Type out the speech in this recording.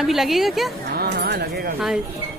अभी लगेगा क्या? हाँ हाँ लगेगा। हाँ।